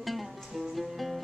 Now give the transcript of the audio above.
(no speech)